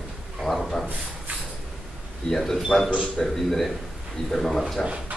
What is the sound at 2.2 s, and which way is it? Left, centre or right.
A man's voice, centre.